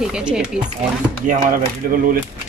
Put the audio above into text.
ठीक है, 6 पीस। और ये हमारा वेजिटेबल रोल है।